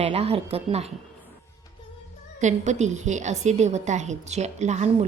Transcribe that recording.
करायला हरकत नाही. गणपती हे असे देवता आहेत जे लहान मुलं.